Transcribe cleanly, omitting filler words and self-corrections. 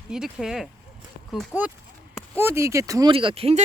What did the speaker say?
이렇게 그 꽃 이게 덩어리가 굉장히.